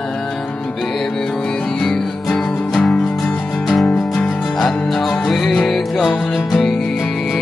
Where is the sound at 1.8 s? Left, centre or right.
Centre.